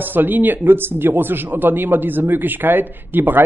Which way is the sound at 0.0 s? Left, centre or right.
Right.